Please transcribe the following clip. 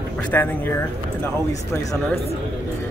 We're standing here in the holiest place on earth.